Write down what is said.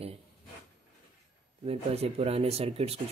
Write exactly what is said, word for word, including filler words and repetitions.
मेरे पास ये पुराने सर्किट्स कुछ।